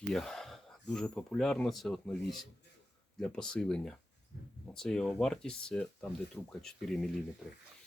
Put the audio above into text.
Є. Дуже популярно, це от на 8 для посилення. Оце його вартість, це там, де трубка 4 мм.